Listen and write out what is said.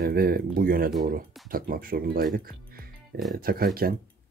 Ve bu yöne doğru takmak zorundaydık. Takarken